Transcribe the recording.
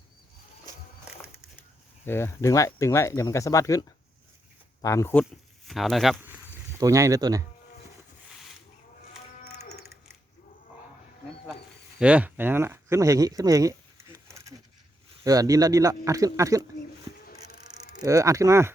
เออดึงไว้ดึงไว้เดี๋ยวมันก็สะบัดขึ้น ปลามันคุดเอาแล้วครับ ตัวใหญ่เลยตัวนี้ เออไปนั่นนะขึ้นมาอย่างนี้ขึ้นมาอย่างนี้ เออดินแล้วดินแล้วอัดขึ้นอัดขึ้น เอออัดขึ้นมา